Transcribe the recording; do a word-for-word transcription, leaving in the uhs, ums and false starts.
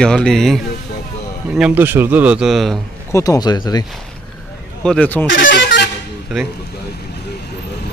야리 냠도 쇼도로 저 코통서에 저리 코대 총시 저리.